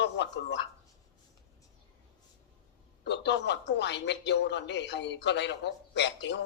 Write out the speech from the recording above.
ต่องวดเพิ่นว่า ตัวต่องวดปู่ให้เม็ดเดียวเท่านั้นเด้ ให้เท่าใดล่ะ 68 ถึง